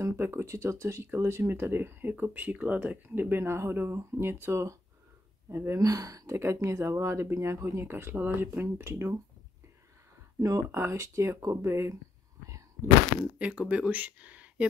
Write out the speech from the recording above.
Pak učitelce říkala, že mi tady jako pšíkla, tak kdyby náhodou něco, nevím, tak ať mě zavolá, kdyby nějak hodně kašlala, že pro ní přijdu. No a ještě jakoby už je.